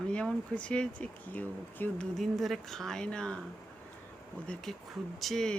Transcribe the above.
আমি যেমন খুশি হয়েছি, কেউ কেউ দুদিন ধরে খায় না, ওদেরকে খুঁজছে।